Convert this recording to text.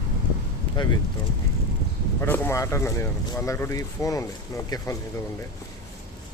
అవి ఎత్తుండు. వాడు ఒక మాట అన్నాను నేను అనమాట. వాళ్ళ దగ్గర ఈ ఫోన్ ఉండే, నోకియా ఫోన్ ఏదో ఉండే.